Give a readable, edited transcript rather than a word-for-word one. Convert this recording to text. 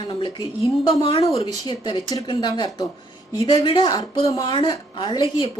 நம்மளுக்கு இன்பமான ஒரு விஷயத்தை வச்சிருக்குன்னு தாங்க அர்த்தம். இதை விட அற்புதமான அழகிய.